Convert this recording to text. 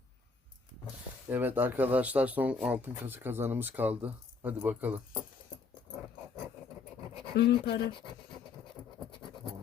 Evet arkadaşlar, son altın kası kazanımız kaldı. Hadi bakalım. Hı, para.